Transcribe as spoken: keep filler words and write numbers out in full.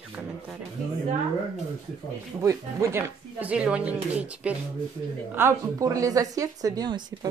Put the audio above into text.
В комментариях. Будем зелененькие теперь. А pour les assiettes, c'est bien aussi.